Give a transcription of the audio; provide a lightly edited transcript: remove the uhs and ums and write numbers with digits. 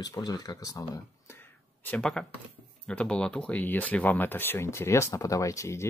Использовать как основную. Всем пока! Это был Латуха, и если вам это все интересно, подавайте идеи.